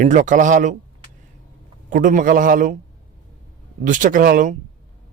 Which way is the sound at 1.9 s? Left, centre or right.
Right.